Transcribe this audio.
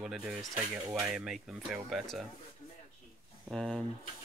Want to do is take it away and make them feel better.